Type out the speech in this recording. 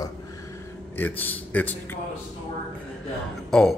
It's They call it a store and a deli. Oh,